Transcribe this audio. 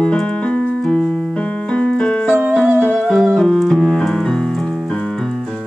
(no speech)